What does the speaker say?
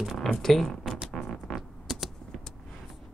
Empty.